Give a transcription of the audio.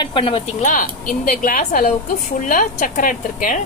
Add பண்ண பார்த்தீங்களா, இந்த கிளாஸ் அளவுக்கு ஃபுல்லாக சர்க்கரை எடுத்திருக்கேன்.